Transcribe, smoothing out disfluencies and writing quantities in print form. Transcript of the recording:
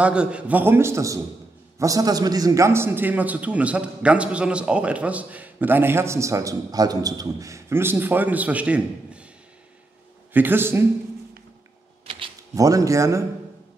Warum ist das so? Was hat das mit diesem ganzen Thema zu tun? Es hat ganz besonders auch etwas mit einer Herzenshaltung zu tun. Wir müssen Folgendes verstehen. Wir Christen wollen gerne